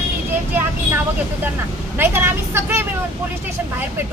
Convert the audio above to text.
जे जे आम्ही नावं घेतो त्यांना, नाहीतर आम्ही सगळे मिळून पोलीस स्टेशन बाहेर पेटू.